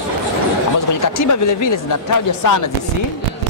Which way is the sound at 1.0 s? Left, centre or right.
Left.